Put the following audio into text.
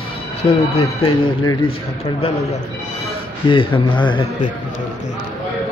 चलो देखते हैं, ये लेडीज़ का पर्दा लगा, ये हमारे देखने चलते हैं।